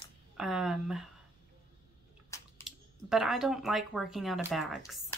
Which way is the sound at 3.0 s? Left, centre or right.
Centre.